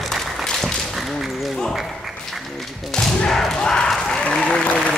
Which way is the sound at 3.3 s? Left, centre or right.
Centre.